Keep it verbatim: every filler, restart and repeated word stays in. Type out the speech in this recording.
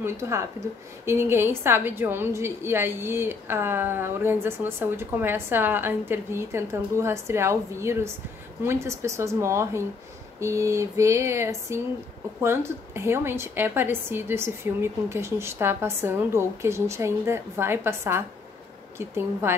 Muito rápido e ninguém sabe de onde, e aí a Organização da Saúde começa a intervir tentando rastrear o vírus, muitas pessoas morrem, e ver assim o quanto realmente é parecido esse filme com o que a gente está passando ou o que a gente ainda vai passar, que tem várias.